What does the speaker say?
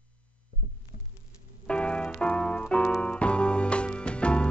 (no speech)